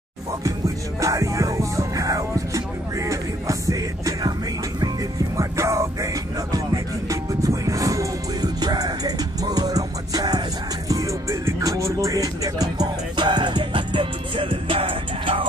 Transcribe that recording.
Fucking with you, adios. I always keep it real. If I say it, then I mean it. If you my dog, there ain't nothing that can get between us. Four-wheel drive, mud on my tires. Hillbilly country redneck, I'm on fire. I never tell a lie. I